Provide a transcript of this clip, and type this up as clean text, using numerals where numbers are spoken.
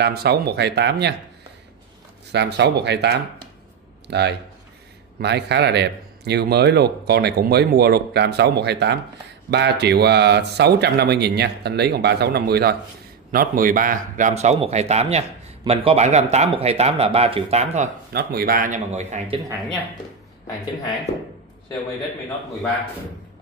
RAM 6 128 nha. RAM 6 128. Đây, máy khá là đẹp, như mới luôn. Con này cũng mới mua luôn, RAM 6 128, 3 triệu 650 nghìn nha, thanh lý còn 3650 thôi. Note 13 RAM 6 128 nha. Mình có bản RAM 8 128 là 3 triệu 8 thôi. Note 13 nha mọi người, hàng chính hãng nha. Hàng chính hãng. Xiaomi Redmi Note 13.